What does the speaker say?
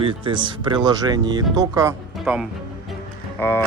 В приложении Тока там.